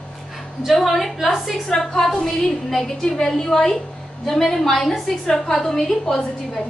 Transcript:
जब हमने +6 रखा तो मेरी नेगेटिव वैल्यू आई, जब मैंने -6 रखा तो मेरी पॉजिटिव वैल्यू।